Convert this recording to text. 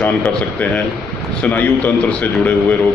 कर सकते हैं। स्नायु तंत्र से जुड़े हुए रोग।